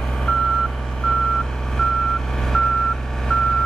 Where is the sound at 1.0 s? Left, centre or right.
Centre.